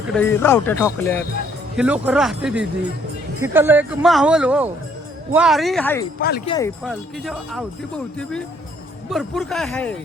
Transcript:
इकडे ही रावट्या ठोकल्यात, ही लोक राहते दिदी. हिकडलं एक माहोल हो. वारी आहे, पालखी आहे, पालखीच्या अवती भोवती बी भरपूर काय आहे.